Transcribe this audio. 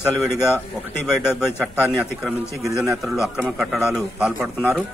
విడిగా 1/70 చట్టాన్ని అతిక్రమించి గిరిజనేతరులు అక్రమ కట్టడాలు పాల్పడుతున్నారు.